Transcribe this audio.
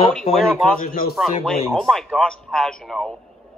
Cody Ware lost his front wing. Oh my gosh, Pagenaud.